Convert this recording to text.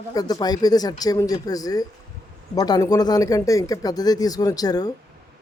పెద్ద పైప్ అయితే సెట్ చేయమని చెప్పేసి. బట్ అనుకున్న దానికంటే ఇంకా పెద్దదే తీసుకొని వచ్చారు.